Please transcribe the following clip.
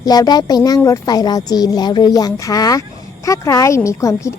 แล้วได้ไปนั่งรถไฟลาวจีนแล้วหรือยังคะ ถ้าใครมีความคิด